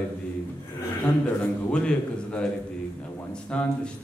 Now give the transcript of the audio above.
دي، وطن د ړنګولو یې قرضدارې دي، افغانستان د.